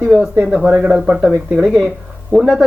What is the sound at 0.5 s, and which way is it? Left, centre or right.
Speech, right.